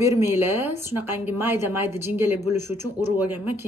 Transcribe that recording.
Bermanglar, shunaqangi mayda mayda jingalak bo'lishi uchun urib olganman.